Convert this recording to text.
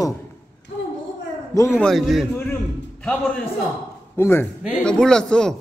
한번 먹어봐요. 먹어봐야지. 얼음, 얼음 다 벌어졌어. 오메, 나 몰랐어.